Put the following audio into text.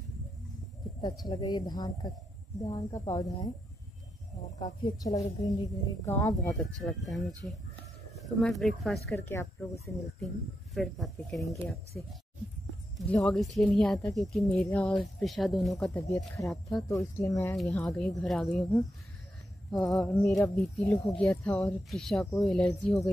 कितना अच्छा लग रहा है। ये धान का पौधा है और काफ़ी अच्छा लग रहा है, ग्रीनरी ग्रीनरी। गांव बहुत अच्छा लगता है मुझे। तो मैं ब्रेकफास्ट करके आप लोगों से मिलती हूँ, फिर बातें करेंगे आपसे। ब्लॉग इसलिए नहीं आता क्योंकि मेरा और प्रिशा दोनों का तबीयत ख़राब था, तो इसलिए मैं यहाँ आ गई, घर आ गई हूँ। और मेरा बीपी लो हो गया था और प्रिशा को एलर्जी हो गई।